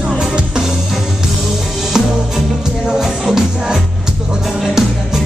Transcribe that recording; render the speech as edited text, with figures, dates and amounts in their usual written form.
No quiero escuchar toda mentira.